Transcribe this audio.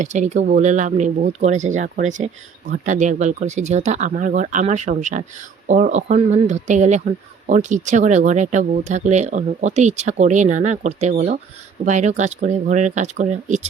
বেচারিকেও বলে লাভ নেই, বহুত করেছে যা করেছে, ঘরটা দেখভাল করেছে। যেহেতু আমার ঘর আমার সংসার, ওর এখন মানে ধরতে গেলে এখন ওর কি ইচ্ছা করে ঘরে একটা বউ থাকলে কত ইচ্ছা করে না না করতে বলো, বাইরেও কাজ করে ঘরের কাজ করে ইচ্ছা।